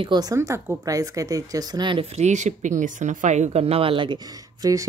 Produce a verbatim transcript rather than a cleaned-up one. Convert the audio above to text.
మీకోసం తక్కువ ప్రైస్కి అయితే ఇచ్చేస్తున్నా and free shipping ఇస్తున్నా. ఫైవ్ కొన్న వాళ్ళకి ఫ్రీ.